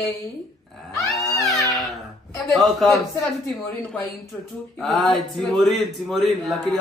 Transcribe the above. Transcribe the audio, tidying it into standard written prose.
Ah. How comes? Sema tu Timorin kwa intro tu. Ah, Timorin, Timorin, lakini.